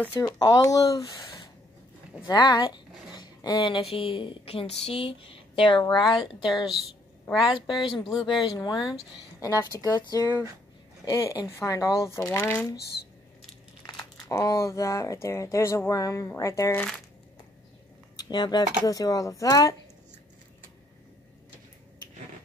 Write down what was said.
Through all of that, and if you can see, there's raspberries and blueberries and worms, and I have to go through it and find all of the worms. All of that right there. There's a worm right there. Yeah, but I have to go through all of that.